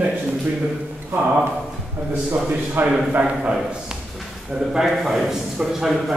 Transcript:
Connection between the harp and the Scottish Highland bagpipes. Now the bagpipes, the Scottish Highland